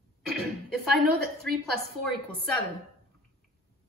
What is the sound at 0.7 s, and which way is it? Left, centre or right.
Speech, right.